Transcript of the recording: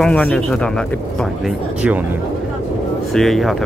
东关列车到达109年10月1号。